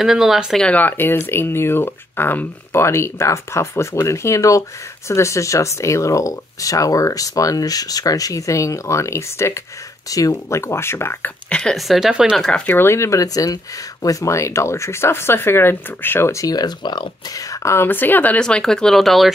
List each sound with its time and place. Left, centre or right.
0.0 s speech: centre
0.6 s speech: centre
11.4 s speech: centre
11.7 s speech: centre
12.6 s speech: left
16.4 s speech: left
17.5 s speech: left
17.8 s speech: left
18.4 s speech: centre